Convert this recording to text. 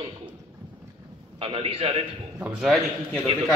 Analiza rytmu. Dobrze, niech nikt nie dotyka.